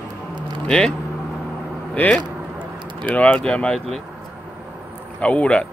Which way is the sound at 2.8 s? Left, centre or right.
Right.